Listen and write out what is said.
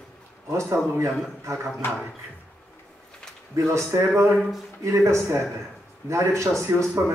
Ostal u mnje takav navik. Bilo s teboj ili bez tebe, najljepša si uspomena.